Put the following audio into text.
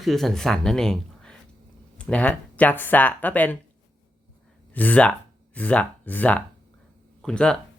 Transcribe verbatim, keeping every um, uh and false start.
คือสั่นๆนั่นเอง นะฮะจากสะก็เป็น z z z คุณก็